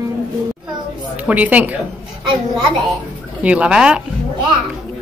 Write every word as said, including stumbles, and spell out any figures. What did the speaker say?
What do you think? I love it. You love it? Yeah.